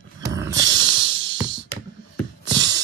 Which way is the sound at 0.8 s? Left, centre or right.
Centre.